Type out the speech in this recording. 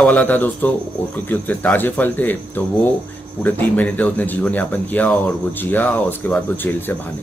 वाला था दोस्तों, क्योंकि उसके ताजे फल थे तो वो पूरे 3 महीने तक उसने जीवन यापन किया और वो जिया और उसके बाद वो जेल से बाहर।